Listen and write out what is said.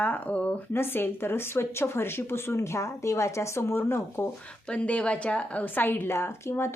नसेल तर स्वच्छ फरशी पुसून घ्या. देवाच्या समोर नको, पण देवाच्या साईडला किंवा.